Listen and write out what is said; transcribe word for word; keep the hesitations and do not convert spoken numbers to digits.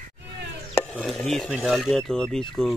तो अभी घी इसमें डाल दिया, तो अभी इसको।